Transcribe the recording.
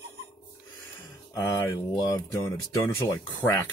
I love donuts. Donuts are like crack.